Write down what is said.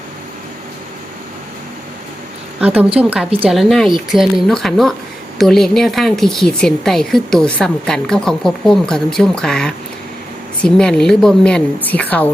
เอาท่านผู้ชมค่ะพิจารณาอีกเทื่อหนึ่งเนาะค่ะเนาะตัวเลขแนวทางที่ขีดเส้นใต้คือตัวซ้ำกันกับของพ่อพรมค่ะท่านผู้ชมค่ะ สิแม่นหรือบ่แม่นสิเข้า